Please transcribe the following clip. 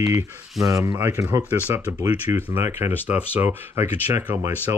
I can hook this up to Bluetooth and that kind of stuff, so I could check on my cell